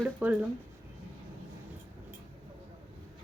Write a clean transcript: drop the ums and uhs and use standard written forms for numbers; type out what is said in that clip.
পড়লাম।